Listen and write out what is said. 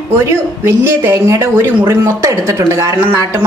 ഒരു വലിയ തേങ്ങയുടെ ഒരു മുറി മൊത്തം എടുത്തിട്ടുണ്ട്. കാരണം.